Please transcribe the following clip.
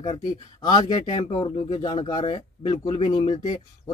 करती। आज के टाइम पे उर्दू के जानकार बिल्कुल भी नहीं मिलते। और।